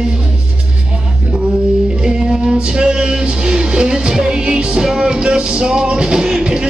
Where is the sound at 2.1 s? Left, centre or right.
Centre.